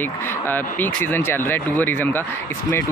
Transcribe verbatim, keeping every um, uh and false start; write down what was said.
एक peak season चल रहा है टूरिज़्म का, इसमें।